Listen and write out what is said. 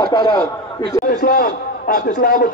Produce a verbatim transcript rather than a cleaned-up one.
کران۔ یہِ چھُ اسلام، اتھ اسلامس۔